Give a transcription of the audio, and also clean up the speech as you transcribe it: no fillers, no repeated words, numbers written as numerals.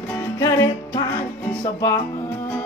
Karetan sa ba.